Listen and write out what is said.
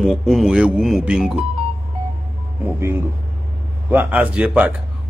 Ụmụ ewu, ụmụ bingo, ụmụ bingo. Go and ask JPAC.